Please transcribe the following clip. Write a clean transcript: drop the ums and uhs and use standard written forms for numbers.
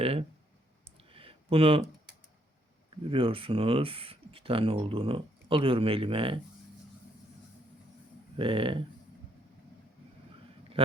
Bunu görüyorsunuz. İki tane olduğunu alıyorum elime ve